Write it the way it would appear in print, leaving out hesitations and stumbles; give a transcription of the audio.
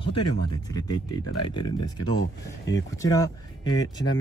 ホテルまで連れて行っていただいてるんですけど、こちら、ちなみ